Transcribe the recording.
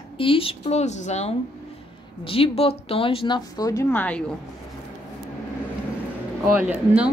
Explosão de botões na flor de maio. Olha, não